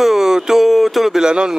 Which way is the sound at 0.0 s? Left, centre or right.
Centre.